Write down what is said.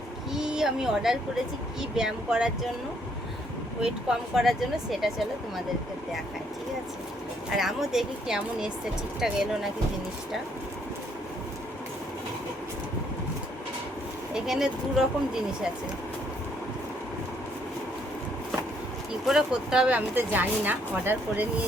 কি আমি অর্ডার করেছি, কি ব্যায়াম করার জন্য, ওয়েট কম করার জন্য, সেটা চলো তোমাদেরকে দেখাই, ঠিক আছে? আর আমিও দেখি কেমন এসছে, ঠিকঠাক এলো নাকি জিনিসটা। এখানে দু রকম জিনিস আছে, কি করে করতে হবে আমি তো জানি না, অর্ডার করে নিয়ে।